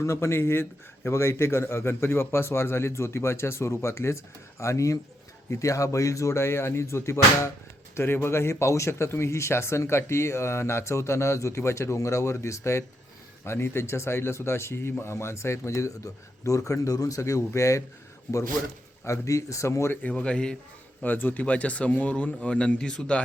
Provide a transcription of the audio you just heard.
पूर्णपणे हे हे बघा, इथे गणपती बाप्पा स्वार झाले ज्योतिबाच्या स्वरूपातलेच आणि इथे हा बैलजोड आहे आणि ज्योतिबाला. तर हे बघा, हे पाहू शकता तुम्ही, ही शासनकाठी नाचवताना ज्योतिबाच्या डोंगरावर दिसत आहेत आणि त्यांच्या साईडला सुद्धा अशी ही माणसं आहेत, म्हणजे दोरखंड धरून सगळे उभे आहेत. बरोबर अगदी समोर हे बघा, हे ज्योतिबाच्या समोरून नंदीसुद्धा.